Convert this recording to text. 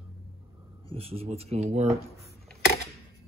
This is what's going to work.